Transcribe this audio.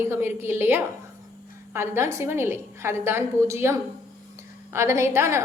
இருக்கு இல்லையா, அதுதான் சிவநிலை, அதுதான் பூஜ்ஜியம். அதனை தான்